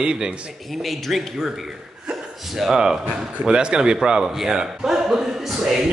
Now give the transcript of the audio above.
Evenings. He may drink your beer. So, oh, well, that's going to be a problem. Yeah. But look at it this way.